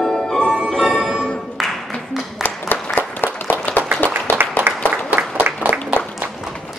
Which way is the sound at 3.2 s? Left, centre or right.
Left.